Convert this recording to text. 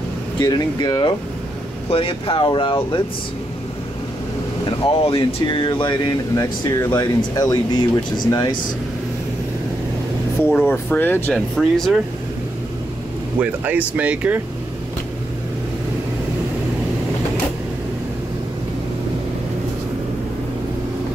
Get it and go. Plenty of power outlets. And all the interior lighting and exterior lighting's LED, which is nice. Four-door fridge and freezer with ice maker.